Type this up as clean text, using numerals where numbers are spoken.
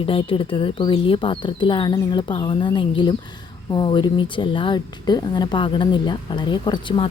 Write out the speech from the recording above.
ആയിട്ട് എടുത്തത്. ഇപ്പോൾ വലിയ പാത്രത്തിലാണ് നിങ്ങൾ പാവുന്നതെങ്കിലും ഒരുമിച്ച് എല്ലാം ഇട്ടിട്ട് അങ്ങനെ പാകണമെന്നില്ല. വളരെ കുറച്ച്.